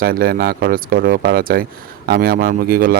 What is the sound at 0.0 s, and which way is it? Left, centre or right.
Speech, right.